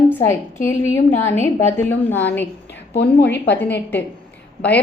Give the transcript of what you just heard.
சாய். கேள்வியும் நானே, பதிலும் நானே. பொன்மொழி 18.